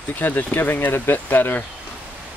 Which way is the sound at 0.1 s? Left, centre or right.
Left.